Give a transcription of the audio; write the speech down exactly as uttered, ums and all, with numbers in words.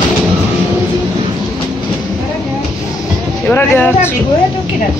Jó reggelt!